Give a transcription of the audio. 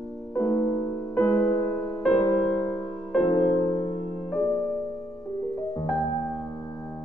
(no speech)